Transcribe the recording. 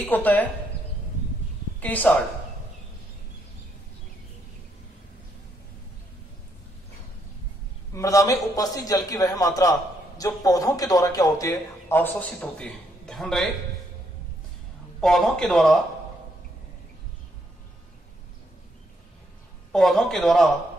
एक होता है केसार्ड। मृदा में उपस्थित जल की वह मात्रा जो पौधों के द्वारा क्या होती है, अवशोषित होती है। ध्यान रहे, पौधों के द्वारा।